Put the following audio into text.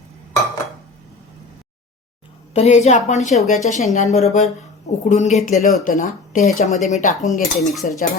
तर हे जे आपण शेवग्याच्या शेंगांबरोबर उकडून घेतलेलं होतं ना, ते ह्याच्यामध्ये मी टाकून घेते मिक्सरच्या.